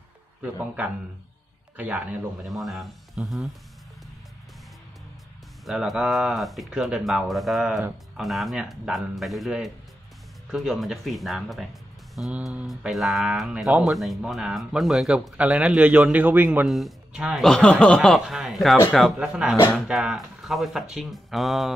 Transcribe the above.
เพื่อป้องกันขยะเนี่ยลงไปในหม้อน้ำ อือฮึ แล้วเราก็ติดเครื่องเดินเบาแล้วก็ ครับ เอาน้ำเนี่ยดันไปเรื่อยๆ เครื่องยนต์มันจะ feed น้ำเข้าไป อืม ไปล้างในระบบ อ๋อเหมือน ในหม้อน้ำ มันเหมือนกับอะไรนะเรือยนต์ที่เขาวิ่งบน ใช่ใช่ใช่ใช่ ครับครับ ลักษณะมันจะเข้าไป flushing อ๋อ